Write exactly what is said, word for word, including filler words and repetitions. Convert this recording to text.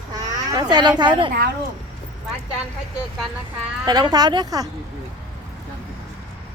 มาใส่รองเท้าด้วย เท้าลูก วันจันทร์ค่อยเจอกันนะคะ ใส่รองเท้าด้วยค่ะ